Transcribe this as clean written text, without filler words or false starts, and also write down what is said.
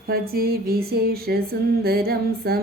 ഭജേ വിശേഷസുന്ദരം.